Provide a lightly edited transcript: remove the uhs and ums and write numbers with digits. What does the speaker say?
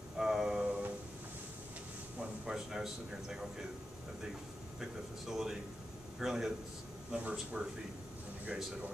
One question I was sitting here thinking, okay, have they picked a facility, apparently had number of square feet, and you guys said, oh